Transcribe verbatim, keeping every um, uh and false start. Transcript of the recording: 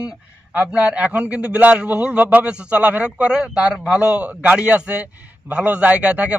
আপনার এখন কিন্তু বিলাসবহুল ভাবে চলাফেরা করে, তার ভালো গাড়ি আছে, ভালো জায়গায় থাকে।